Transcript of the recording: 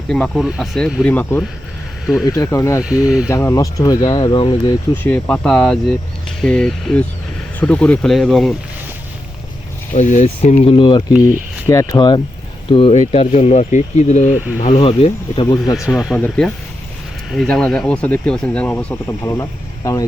মাকড় আছে, গুড়ি মাকড়, তো এটার কারণে আর কি জাংলা নষ্ট হয়ে যায় এবং যে চুষে পাতা যে খেয়ে ছোটো করে ফেলে এবং ওই যে সিমগুলো আর কি ক্যাট হয়। তো এটার জন্য আর কি কী দিলে ভালো হবে এটা বলতে চাচ্ছিলাম আপনাদেরকে। এই জানলার অবস্থা দেখতে পাচ্ছেন, জানলার অবস্থা অতটা ভালো না, কারণ এই।